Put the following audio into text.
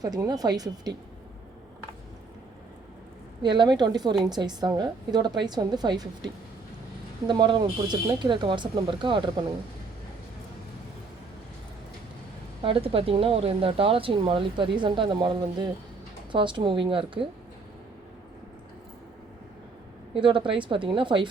பார்த்தீங்கன்னா 550. இது எல்லாமே 24 இன்ச் சைஸ் தாங்க. இதோட ப்ரைஸ் வந்து 550. இந்த மாடல் உங்களுக்கு பிடிச்சிருக்குன்னா கீழே இருக்க வாட்ஸ்அப் நம்பருக்கு ஆர்டர் பண்ணுங்கள். அடுத்து பார்த்தீங்கன்னா ஒரு இந்த dollar chain model. இப்போ ரீசெண்டாக அந்த மாடல் வந்து ஃபாஸ்ட் மூவிங்காக இருக்குது. இதோட ப்ரைஸ் பார்த்தீங்கன்னா ஃபைவ்.